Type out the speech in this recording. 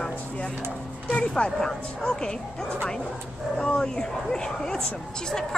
Yeah. 35 pounds. Okay, that's fine. Oh, you're handsome. She's like.